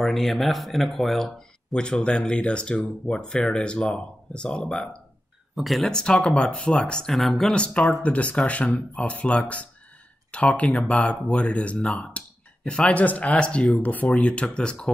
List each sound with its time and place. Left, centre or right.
0.0 s speech: centre
5.6 s speech: centre
5.9 s speech: centre